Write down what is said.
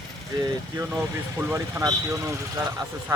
যে টিওনো অফিস, ফুলবাড়ি থানার টিওনো অফিসার আছে।